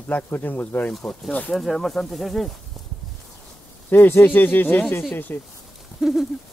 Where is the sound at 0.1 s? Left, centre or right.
Left.